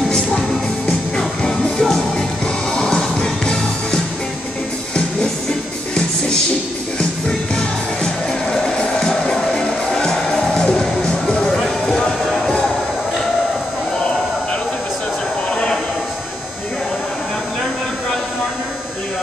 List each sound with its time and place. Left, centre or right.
0.1 s music: centre
7.0 s music: centre
15.5 s a sound: centre